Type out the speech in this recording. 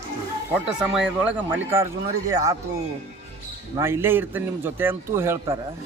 ಕೊಟ್ಟ ಸಮಯದೊಳಗೆ ಮಲ್ಲಿಕಾರ್ಜುನರಿಗೆ ಆತು, ನಾ ಇಲ್ಲೇ ಇರ್ತೇನೆ ನಿಮ್ಮ ಜೊತೆ ಅಂತೂ ಹೇಳ್ತಾರೆ.